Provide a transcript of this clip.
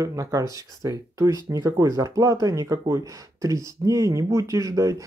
На карточке стоит. То есть никакой зарплаты, никакой 30 дней, не будете ждать.